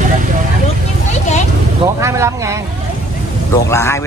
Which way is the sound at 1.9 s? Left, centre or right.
Centre.